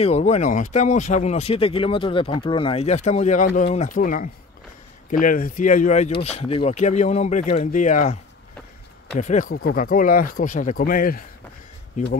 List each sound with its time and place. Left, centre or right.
0.0 s speech: left